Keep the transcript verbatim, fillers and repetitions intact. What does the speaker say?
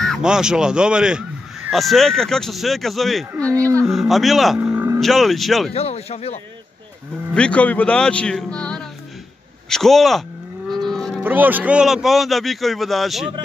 Mašala, dobar je. A Seka, kako se Seka zove? Amila. Amila Đelalić, jeli? Đelalić Amila. Bikovi bodači. Škola? Prvo škola, pa onda bikovi bodači.